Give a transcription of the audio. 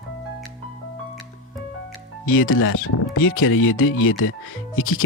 Yediler. 1 kere 7 7, 2.